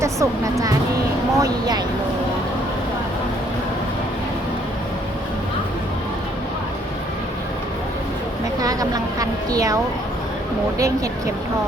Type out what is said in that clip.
จะสุกนะจ๊ะนี่หม้อใหญ่ๆเลย แม่ค้ากำลังพันเกี๊ยว หมูเด้งเห็ดเข็มทอง